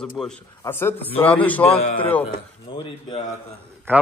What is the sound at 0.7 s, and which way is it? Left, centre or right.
A man's voice, left.